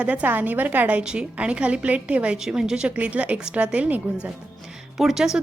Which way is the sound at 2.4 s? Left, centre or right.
Centre.